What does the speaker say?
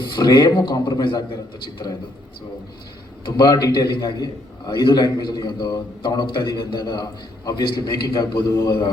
Frame compromise ಆಗದೆ ಇರೋಂಥ ಚಿತ್ರ ಇದು. ಸೊ ತುಂಬ ಡೀಟೇಲಿಂಗ್ ಆಗಿ ಐದು ಲ್ಯಾಂಗ್ವೇಜಲ್ಲಿ ಒಂದು ತೊಗೊಂಡೋಗ್ತಾ ಇದೀವಿ ಅಂದಾಗ, ಆಬ್ವಿಯಸ್ಲಿ ಮೇಕಿಂಗ್ ಆಗ್ಬೋದು.